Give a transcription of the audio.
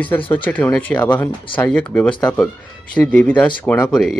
परिसर स्वच्छ ठेवण्याचे आवाहन सहाय्यक व्यवस्थापक श्री देवीदास कोणापुरे.